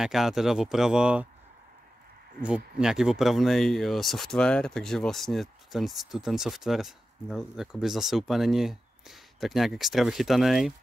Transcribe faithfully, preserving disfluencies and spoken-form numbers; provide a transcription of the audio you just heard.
Nějaká teda oprava, nějaký opravný software, takže vlastně ten, tu ten software, no, jakoby zase úplně není tak nějak extra vychytaný.